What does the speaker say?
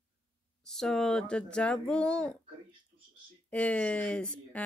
So the devil is